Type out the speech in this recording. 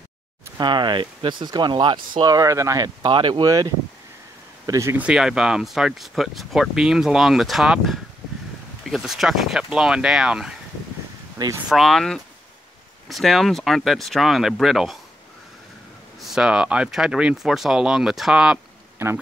All right, this is going a lot slower than I had thought it would. But as you can see, I've started to put support beams along the top because the structure kept blowing down. These frond stems aren't that strong, they're brittle. So I've tried to reinforce all along the top, and I'm